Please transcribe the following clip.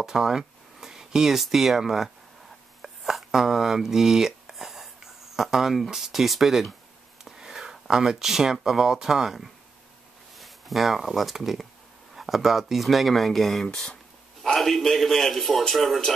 Time. He is the undisputed I'm a champ of all time. Now let's continue about these Mega Man games. I beat Mega Man before Trevor and